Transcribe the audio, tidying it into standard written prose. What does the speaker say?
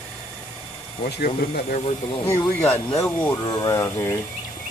Why don't you go put him back there where he belongs? We got no water around here.